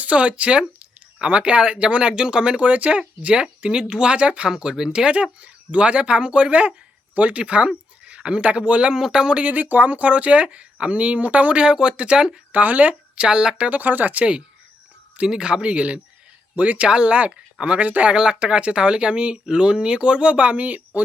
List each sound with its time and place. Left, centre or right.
0.0 s speech: right
2.6 s speech: right
4.4 s speech: centre; by 8.9 s right
8.9 s speech: centre
9.4 s speech: right
11.6 s speech: right
12.5 s speech: right
13.1 s speech: right
13.7 s speech: right
15.3 s speech: right
18.1 s speech: right